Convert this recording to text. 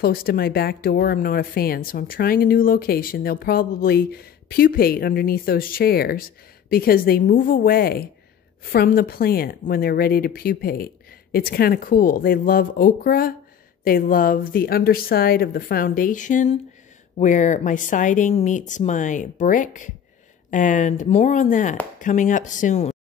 Close to my back door, I'm not a fan, so I'm trying a new location. They'll probably pupate underneath those chairs because they move away from the plant when they're ready to pupate. It's kind of cool. They love okra. They love the underside of the foundation where my siding meets my brick, and more on that coming up soon.